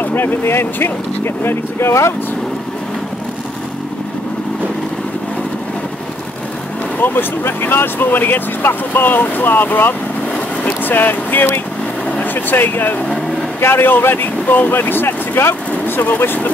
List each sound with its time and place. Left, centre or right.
0.0 s speech: left
7.0 s speech: left